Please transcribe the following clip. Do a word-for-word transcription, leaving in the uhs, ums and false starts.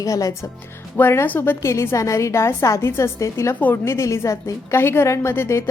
घालायचं. वरणासोबत केली जाणारी डाळ साधीच असते, तिला फोडणी दिली जात नाही. काही घरांमध्ये देत.